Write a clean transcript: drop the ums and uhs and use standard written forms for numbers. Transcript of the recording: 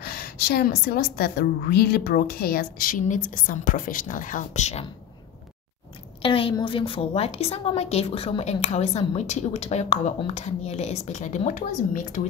Shem, Sello's death really broke her. She needs some professional help, Shem. Anyway, moving forward, Isangoma gave uHlomu and Qhawe some muti ukuthi bayogqoba uMthaniele esibhedlela. The muti was mixed with